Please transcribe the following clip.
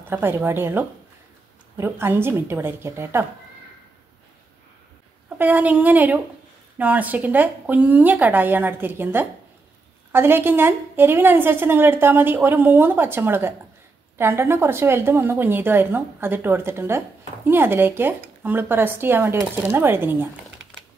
അത്ര പരിപാടിയുള്ളൂ. ഒരു 5 മിനിറ്റ് ഇവിടെ ഇരിക്കട്ടെ കേട്ടോ. അപ്പോൾ ഞാൻ ഇങ്ങനെയൊരു നോൺ സ്റ്റിക്കിന്റെ കുഞ്ഞ് കടായിയാണ് എടുത്തിരിക്കുന്നത്. അതിലേക്ക് ഞാൻ എരിവിനനുസരിച്ച് നിങ്ങൾ എടുത്താൽ മതി. ഒരു 3 പച്ചമുളക്, രണ്ടെണ്ണം കുറച്ച് വലുതും ഒന്ന് കുഞ്ഞിതുമായിരുന്നു, അതിട്ട് കൊടുത്തിട്ടുണ്ട്. ഇനി അതിലേക്ക് നമ്മളിപ്പോൾ റെസ്റ്റ് ചെയ്യാൻ വേണ്ടി വെച്ചിരുന്ന വഴുതിനിങ്ങ.